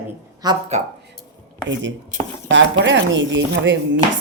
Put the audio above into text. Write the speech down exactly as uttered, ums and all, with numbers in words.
Half cup, এই যে। তারপরে আমি এই যে এইভাবে মিক্স।